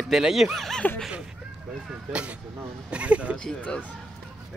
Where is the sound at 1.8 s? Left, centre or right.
Centre.